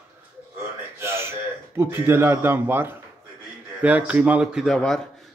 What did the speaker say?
Bu pidelerden var. Ve kıymalı pide var.